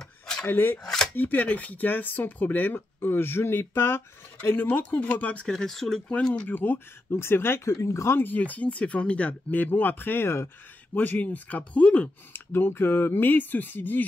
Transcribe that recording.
Elle est hyper efficace, sans problème. Je n'ai pas... Elle ne m'encombre pas parce qu'elle reste sur le coin de mon bureau. Donc c'est vrai qu'une grande guillotine, c'est formidable. Mais bon, après, moi j'ai une scrap room. Donc, mais ceci dit,